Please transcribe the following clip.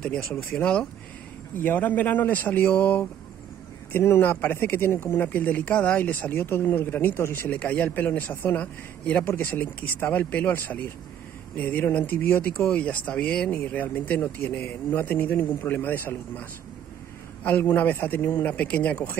Tenía solucionado. Y ahora en verano le salió, parece que tienen como una piel delicada y le salió todos unos granitos y se le caía el pelo en esa zona y era porque se le enquistaba el pelo al salir. Le dieron antibiótico y ya está bien y realmente no ha tenido ningún problema de salud más. Alguna vez ha tenido una pequeña cojera.